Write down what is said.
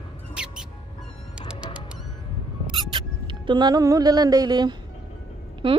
തിന്നാനൊന്നുമില്ലല്ലോ എന്റെ കയ്യിൽ.